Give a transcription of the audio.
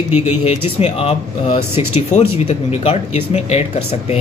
दी गई है जिसमें आप 64 GB तक मेमोरी कार्ड इसमें ऐड कर सकते हैं।